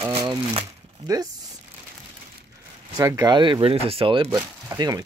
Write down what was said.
This, so I got it ready to sell it, but I think I'm gonna